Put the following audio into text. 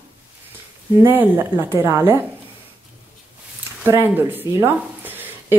Nel laterale prendo il filo e